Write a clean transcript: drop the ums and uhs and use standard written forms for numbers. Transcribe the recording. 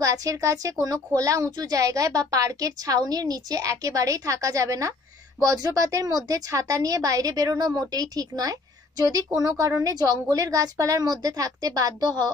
গাছের কাছে, কোনো খোলা উঁচু জায়গায় বা পার্কের ছাউনির নিচে একেবারেই থাকা যাবে না। বজ্রপাতের মধ্যে ছাতা নিয়ে বাইরে বেরোনো মোটেই ঠিক নয়। যদি কোনো কারণে জঙ্গলের গাছপালার মধ্যে থাকতে বাধ্য।